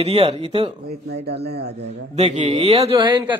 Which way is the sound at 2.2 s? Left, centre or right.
Right.